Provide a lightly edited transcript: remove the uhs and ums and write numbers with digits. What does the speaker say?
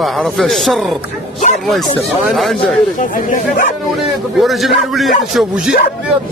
راه فيها الشر، الشر الله يستر. عندك ورجل الوليد شوف وجي.